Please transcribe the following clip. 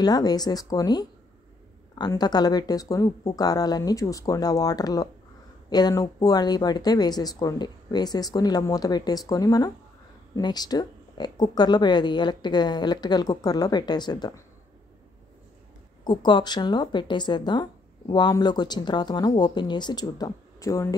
ఇలా వేసేసుకొని అంతా కలబెట్టేసుకొని ఉప్పు కారాలన్నీ చూసుకోండి. ఆ వాటర్లో ఏదన్నా ఉప్పు అది పడితే వేసేసుకోండి. వేసేసుకొని ఇలా మూత పెట్టేసుకొని మనం నెక్స్ట్ కుక్కర్లో అది ఎలక్ట్రికల్ కుక్కర్లో పెట్టేసేద్దాం. కుక్ ఆప్షన్లో పెట్టేసేద్దాం. వామ్లోకి వచ్చిన తర్వాత మనం ఓపెన్ చేసి చూద్దాం. చూడండి.